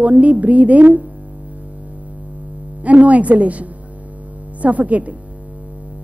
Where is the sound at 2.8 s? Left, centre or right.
Right.